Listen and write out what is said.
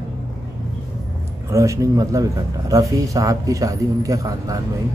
रोशनिंग मतलब इकट्ठा। रफ़ी साहब की शादी उनके ख़ानदान में ही।